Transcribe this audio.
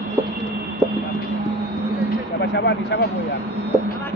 शाबाश शाबाश शाबाश यार।